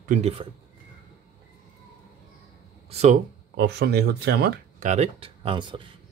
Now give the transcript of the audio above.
25। So option A হচ্ছে আমার correct answer.